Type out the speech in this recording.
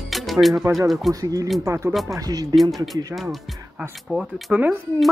Aí, rapaziada, eu consegui limpar toda a parte de dentro aqui já, ó. As portas, pelo menos.